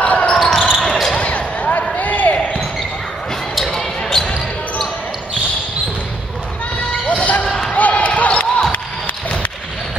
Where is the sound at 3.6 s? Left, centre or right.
Centre.